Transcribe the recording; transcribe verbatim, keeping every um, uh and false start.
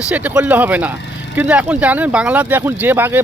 এটা করলে হবে না। কিন্তু এখন জানেন, বাংলাতে এখন যে ভাগে।